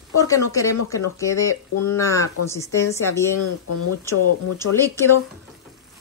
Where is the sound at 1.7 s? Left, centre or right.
Left.